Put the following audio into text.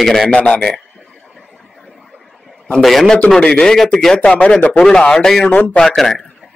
என்ன நானே அந்த எண்ணத்தினுடைய வேகத்துக்கு ஏத்த மாதிரி அந்த பொருளை அடையணும்னு பாக்குறேன்.